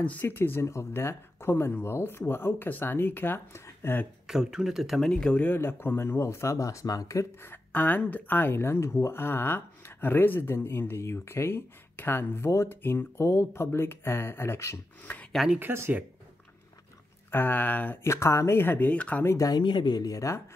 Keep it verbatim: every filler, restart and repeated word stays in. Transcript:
Citizen of the Commonwealth، و ئەو کەسانەی کە کەوتونەتە تەمەنی گەورەیە لە کۆمەنوڵفە باسمان کرد، and Ireland who are resident in the U K can vote in all public uh, election. یعنی کەسێک ئیقامەی هەبێ، ئیقامەی دایمی هەبێ لێرە.